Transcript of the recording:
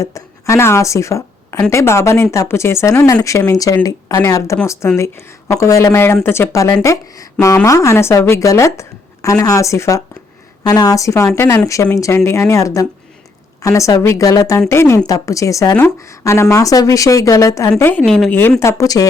అన ఆసిఫా అంటే బాబా నేను తప్పు చేశాను, నన్ను క్షమించండి అనే అర్థం వస్తుంది. ఒకవేళ మేడంతో చెప్పాలంటే మామా అన సవ్వి గలత్ అన ఆసిఫా. అన ఆసిఫా అంటే నన్ను క్షమించండి అని అర్థం. అన సవ్వి గలత్ అంటే నేను తప్పు చేశాను. అన మా సవ్విషయ్ గలత్ అంటే నేను ఏం తప్పు.